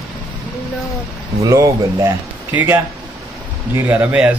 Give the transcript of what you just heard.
Vlog ले, ठीक है जी। यार अबे।